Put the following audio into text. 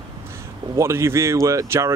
What did you view Jarrod